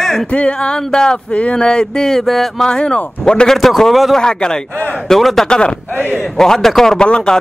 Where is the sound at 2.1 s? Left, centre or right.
Centre.